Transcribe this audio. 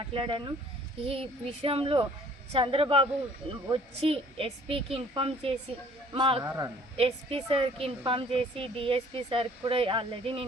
మాట్లాడాను. ఈ విషయంలో చంద్రబాబు వచ్చి ఎస్పీకి ఇన్ఫామ్ చేసి, మా ఎస్పీ సార్కి ఇన్ఫామ్ చేసి, డిఎస్పీ సార్కి కూడా ఆల్రెడీ నేను.